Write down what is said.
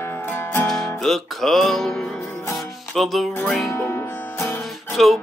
The colors of the rainbow, so